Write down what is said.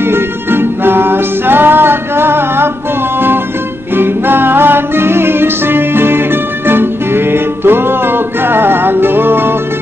Να σ' αγαπώ την άνοιξη και το καλό.